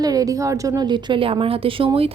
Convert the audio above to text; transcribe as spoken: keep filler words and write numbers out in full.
Ready হওয়ার জন্য literally আমার হাতে সময়।